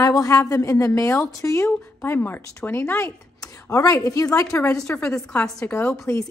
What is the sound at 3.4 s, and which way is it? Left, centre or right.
Speech, left.